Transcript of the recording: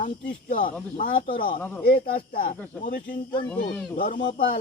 শান্তিশ্চ মাতর এতাস্তা মবিসিঞ্চন্তু Dharmapala.